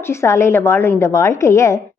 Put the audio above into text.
சாலையில வாழும் இந்த வாழ்க்கைய.